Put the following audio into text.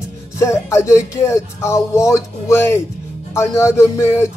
Say I did get, I won't wait another minute.